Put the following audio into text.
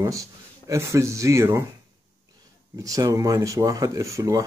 F ال zero بتساوي minus 1، F الواحد.